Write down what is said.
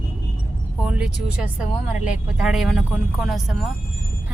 Only చూసి వస్తామో మరి, లేకపోతే ఆడ ఏమైనా కొనుక్కొని వస్తామో.